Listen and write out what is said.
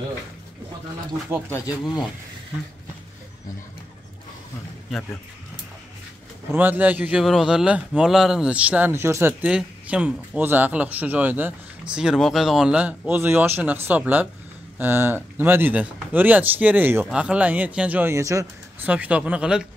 Uqadala bo'lib qolibdi aka bu mol. Gap yo'q. Hurmatli aka uka birodarlar, mollarimizni tishlarini ko'rsatdik. Kim o'zi aqli hushi joyida sigir boqadiganlar o'zi yoshini hisoblab, nima deydi? O'rgatish kerak yo'q. Aqllan yetgan joyigacha hisob kitobini qilib.